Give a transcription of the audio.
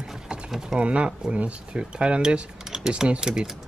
Styrofoam nut, we need to tighten this. This needs to be